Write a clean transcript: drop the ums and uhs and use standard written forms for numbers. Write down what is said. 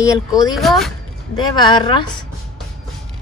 Y el código de barras.